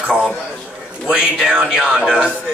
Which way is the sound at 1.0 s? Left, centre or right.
Centre.